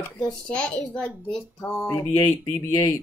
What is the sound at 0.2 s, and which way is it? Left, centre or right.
A woman's voice, centre.